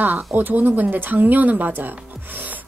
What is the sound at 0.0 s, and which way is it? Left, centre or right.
A woman's voice, right.